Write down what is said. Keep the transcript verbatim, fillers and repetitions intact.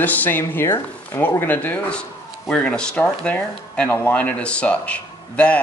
This seam here, and what we're gonna do is we're gonna start there and align it as such. That